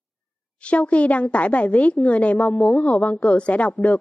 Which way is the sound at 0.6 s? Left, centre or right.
Left.